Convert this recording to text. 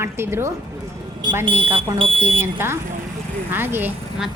ಮಾಡ್ತಿದ್ರು, ಬನ್ನಿ ಕರ್ಕೊಂಡು ಹೋಗ್ತೀವಿ ಅಂತ. ಹಾಗೆ ಮತ್ತೆ.